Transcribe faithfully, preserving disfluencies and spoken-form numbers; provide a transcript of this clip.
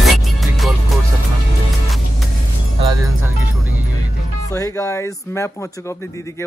ये golf course अपना राजेश अंसारी की शूटिंग यहीं हुई थी। सो हे गाइस, मैं पहुंच चुका हूं अपनी दीदी के।